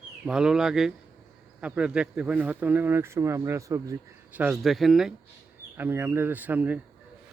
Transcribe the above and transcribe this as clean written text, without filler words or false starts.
ভালো লাগে। আপনারা দেখতে পান, হয়তো অনেক অনেক সময় আপনারা সবজি চাষ দেখেন নাই। আমি আপনাদের সামনে।